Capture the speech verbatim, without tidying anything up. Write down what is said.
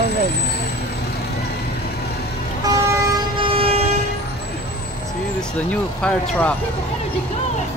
See, this is the new fire truck.